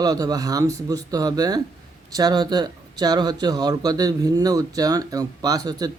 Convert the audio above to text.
অথবা হামস বুঝতে হবে। চার হচ্ছে হরকতের ভিন্ন উচ্চারণ এবং পাঁচ হচ্ছে।